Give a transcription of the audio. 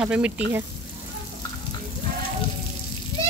यहाँ पे मिट्टी है।